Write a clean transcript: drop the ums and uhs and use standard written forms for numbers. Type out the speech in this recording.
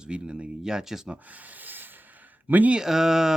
Звільнений. Я чесно. Мені.